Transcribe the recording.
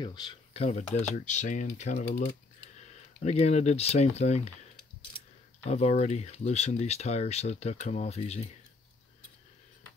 Kind of a desert sand kind of a look. And again, I did the same thing. I've already loosened these tires so that they'll come off easy.